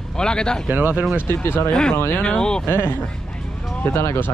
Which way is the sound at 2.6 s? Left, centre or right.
Left.